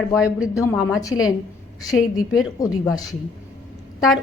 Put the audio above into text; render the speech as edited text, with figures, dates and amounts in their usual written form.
বয়োবৃদ্ধ মামা ছিলেন সেই দ্বীপের অধিবাসী। তার।